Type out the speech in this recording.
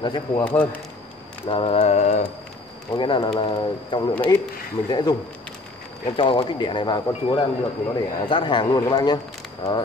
Nó sẽ phù hợp hơn, là có nghĩa là trọng lượng nó ít, mình dễ dùng. Em cho gói kích đẻ này vào, con chúa đang được thì nó để rát hàng luôn các bác nhé. Đó.